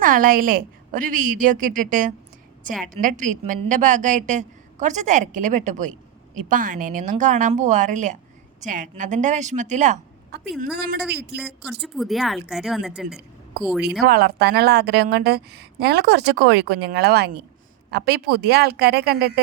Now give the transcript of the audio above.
നാളായില്ലേ ഒരു വീഡിയോ ഒക്കെ ഇട്ടിട്ട്. ചേട്ടന്റെ ട്രീറ്റ്മെൻറ്റിന്റെ ഭാഗമായിട്ട് കുറച്ച് തിരക്കിൽ പെട്ടുപോയി. ഇപ്പം ആനേനെയൊന്നും കാണാൻ പോവാറില്ല. ചേട്ടനതിന്റെ വിഷമത്തിലാ. അപ്പം ഇന്ന് നമ്മുടെ വീട്ടിൽ കുറച്ച് പുതിയ ആൾക്കാർ വന്നിട്ടുണ്ട്. കോഴീനെ വളർത്താനുള്ള ആഗ്രഹം കൊണ്ട് ഞങ്ങൾ കുറച്ച് കോഴിക്കുഞ്ഞുങ്ങളെ വാങ്ങി. അപ്പം ഈ പുതിയ ആൾക്കാരെ കണ്ടിട്ട്.